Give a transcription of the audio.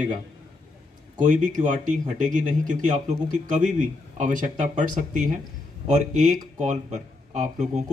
कोई भी क्यूआरटी हटेगी नहीं, क्योंकि आप लोगों की कभी भी आवश्यकता पड़ सकती है और एक कॉल पर आप लोगों को।